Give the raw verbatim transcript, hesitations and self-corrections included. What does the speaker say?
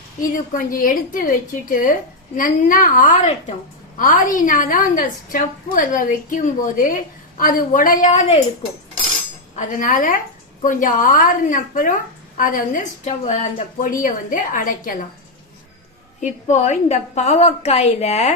இது கொஞ்சம் எடுத்து வச்சுட்டு நல்லா ஆறட்டும். ஆறினாதான் அந்த ஸ்டஃப் அதை வைக்கும்போது அது உடையாத இருக்கும். அதனால கொஞ்சம் ஆறுனப்புறம் அதை வந்து ஸ்டவ் அந்த பொடியை வந்து அடைக்கலாம். இப்போ இந்த பாவக்காயில.